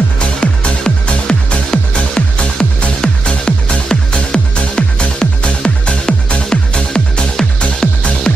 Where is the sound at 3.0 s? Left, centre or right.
Left.